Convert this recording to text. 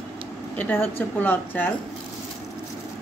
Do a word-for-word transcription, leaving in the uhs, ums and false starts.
এটা হচ্ছে পোলাও চাল।